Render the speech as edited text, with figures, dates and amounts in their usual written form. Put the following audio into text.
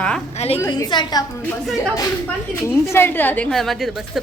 ಅಲ್ಲಿಗೆ insult. Insult ಅದೇ ಮಧ್ಯದ ಬಸ್.